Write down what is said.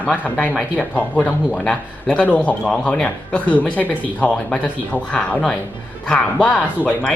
มารถทำได้ไหมที่แบบทองทั่วทั้งหัวนะ แล้วก็ดวงของน้องเขาเนี่ยก็คือไม่ใช่เป็นสีทองเห็นป่ะจะสีขาวๆหน่อย ถามว่าสวยไหม